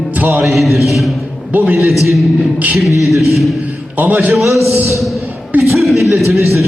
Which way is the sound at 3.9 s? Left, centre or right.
Right.